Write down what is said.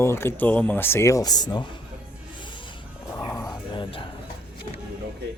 Ito mga sales, no? Oh, good.